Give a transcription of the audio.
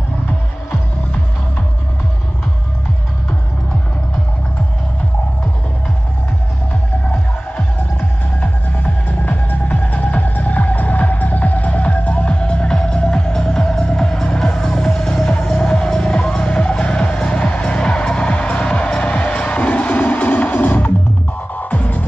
(no speech)